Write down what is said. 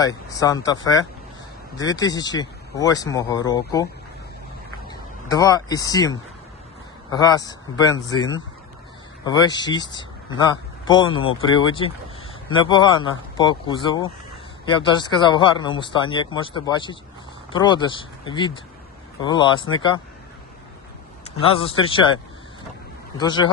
Santa Fe 2008 року. 2,7 газ бензин V6 на повному приводі. Непогано по кузову. Я б навіть сказав, в гарному стані, як можете бачити. Продаж від власника. Нас зустрічає дуже.